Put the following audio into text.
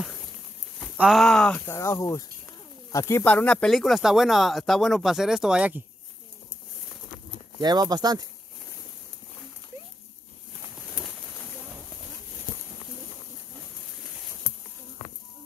Ah, carajos. Aquí para una película está bueno para hacer esto, vaya aquí. Ya lleva bastante.